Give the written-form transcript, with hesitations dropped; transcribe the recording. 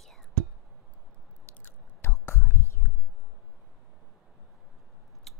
都可以。